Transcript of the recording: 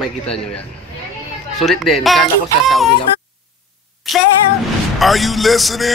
Makikita nyo yan. Sulit din. Kala ko sa Saudi lang. Are you listening?